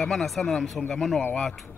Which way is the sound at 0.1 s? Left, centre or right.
Centre.